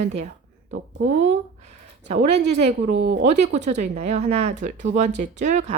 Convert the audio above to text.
돼요. 놓고 자, 오렌지색으로 어디에 꽂혀져 있나요? 하나, 둘, 두 번째 줄.